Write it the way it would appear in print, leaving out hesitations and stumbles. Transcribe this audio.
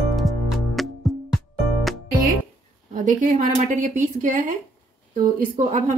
ये देखिए हमारा मटर ये पीस गया है, तो इसको अब हम